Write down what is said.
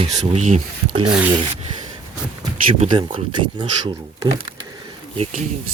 Свої клямери чи будемо крутити на шурупи, які.